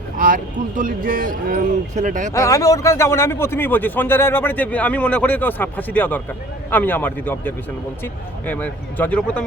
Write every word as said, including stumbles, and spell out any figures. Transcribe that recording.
আর কুলতলির যে উম, ছেলেটা আর আমি ওর কাছে যাবো না। আমি প্রথমেই বলছি, সঞ্জয় রায়ের ব্যাপারে যে আমি মনে করি ওকে ফাঁসি দেওয়া দরকার। আমি আমার যদি অবজারভেশন বলছি, এ, মানে জজের ওপর তো আমি।